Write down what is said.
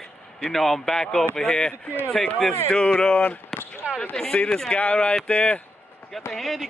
You know I'm back over here. Take this dude on. See this guy right there? Got the handy.